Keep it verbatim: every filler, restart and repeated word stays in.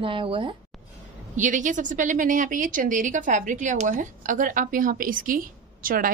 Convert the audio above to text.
बनाया हुआ है। ये देखिए, सबसे पहले मैंने यहाँ पे ये चंदेरी का फैब्रिक लिया हुआ है। अगर आप यहाँ पे इसकी चौड़ाई।